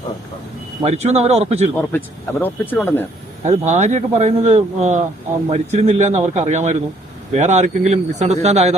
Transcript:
മരിച്ചു എന്ന് അവർ ഉറപ്പിച്ചിരുന്നു. അവർ ഉറപ്പിച്ചിട്ടുണ്ടെന്നേ. അത് ഭാര്യയൊക്കെ പറയുന്നത് മരിച്ചിരുന്നില്ല എന്ന് അവർക്ക് അറിയാമായിരുന്നു. വേറെ ആർക്കെങ്കിലും മിസ്അണ്ടർസ്റ്റാൻഡ്.